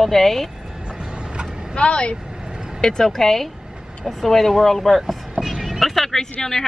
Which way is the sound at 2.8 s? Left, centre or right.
Centre.